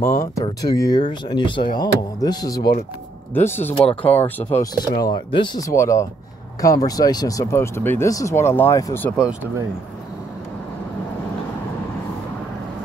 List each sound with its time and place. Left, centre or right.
0.0 s speech: centre
4.4 s speech: left